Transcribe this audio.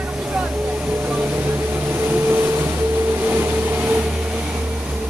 (no speech)